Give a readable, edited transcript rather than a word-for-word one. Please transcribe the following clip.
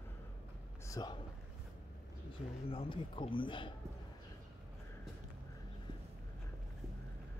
So, bin ich oben angekommen.